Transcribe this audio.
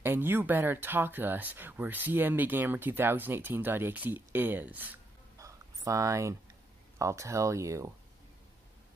And you better talk to us where CMBGamer 2018.exe is. Fine, I'll tell you.